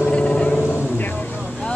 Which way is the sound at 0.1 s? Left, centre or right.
Left.